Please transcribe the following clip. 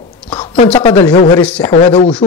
وانتقد الجوهري استحواذ وجوه.